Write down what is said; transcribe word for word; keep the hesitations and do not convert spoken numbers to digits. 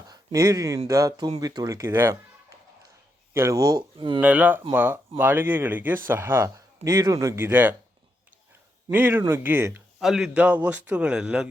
ನೀರಿನಿಂದ ತುಂಬಿ ತುಳುಕಿದೆ. ಕೆಲವು ನೆಲ ಮಾಳಿಗೆಗಳಿಗೆ ಸಹ ನೀರು ನುಗ್ಗಿದೆ. ನೀರು ನುಗ್ಗಿ ಅಲ್ಲಿದ್ದ ವಸ್ತುಗಳೆಲ್ಲ.